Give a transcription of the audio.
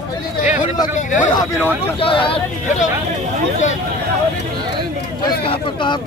खुला विरोध करता है। इसका प्रताप।